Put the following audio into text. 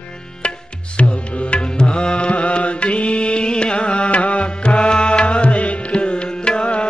सबना जियां का एक।